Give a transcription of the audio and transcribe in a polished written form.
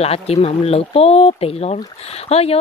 Là chỉ mà lỡ bố bị lo. Ôi.